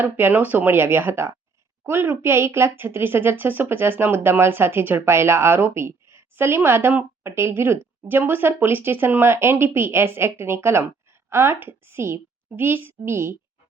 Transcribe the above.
રૂપિયા 900 મળી આવ્યા હતા. કુલ રૂપિયા 1,36,650ના મુદ્દામાલ સાથે ઝડપાયેલા આરોપી સલીમ આદમ પટેલ વિરુદ્ધ જંબુસર પોલીસ સ્ટેશનમાં એનડીપીએસ એક્ટની કલમ 8C, 20B.